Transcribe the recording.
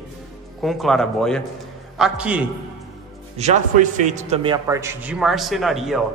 Com clarabóia. Aqui já foi feito também a parte de marcenaria, ó.